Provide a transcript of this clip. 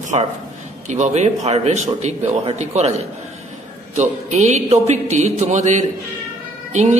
Verb, কিভাবে ভার্বের সঠিক ব্যবহারটি করা যায়। তো এই টপিকটি তোমাদের ইংলিশ।